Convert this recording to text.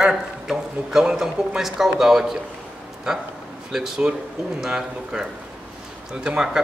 Então, no cão ele está um pouco mais caudal aqui, ó, tá? Flexor ulnar do carpo. Então ele tem uma